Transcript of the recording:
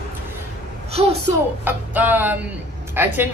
Oh, so I changed.